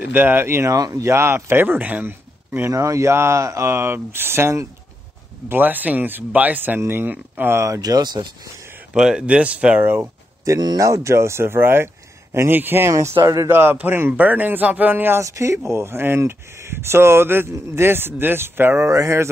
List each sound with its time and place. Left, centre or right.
0.1 s speech: right
0.7 s speech: right
1.0 s speech: right
2.7 s speech: right
5.5 s speech: right
7.5 s speech: right
8.9 s speech: centre
9.8 s speech: right
10.4 s speech: right
12.9 s speech: right
13.5 s speech: right
15.1 s speech: right
18.8 s speech: right